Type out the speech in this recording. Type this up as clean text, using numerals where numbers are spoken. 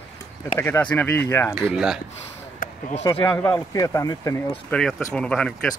Että ketä siinä viiään. Kyllä. Ja kun se olisi ihan hyvä ollut tietää nyt, niin olisi periaatteessa voinut vähän niin.